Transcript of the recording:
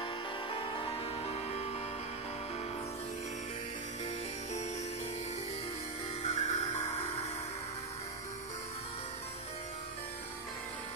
(no speech)